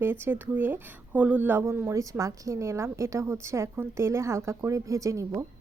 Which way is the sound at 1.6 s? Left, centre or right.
Right.